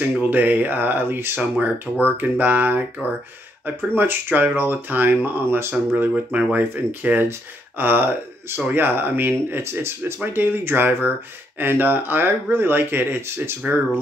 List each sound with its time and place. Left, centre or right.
0.3 s speech: right
2.1 s a sound: right
3.6 s speech: right
9.6 s speech: right